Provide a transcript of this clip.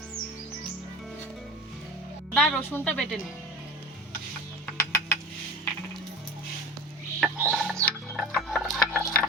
আদা রসুনটা বেটে নিই।